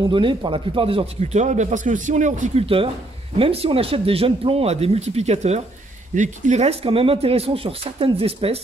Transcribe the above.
Abandonné par la plupart des horticulteurs, et bien parce que si on est horticulteur, même si on achète des jeunes plants à des multiplicateurs, il reste quand même intéressant sur certaines espèces.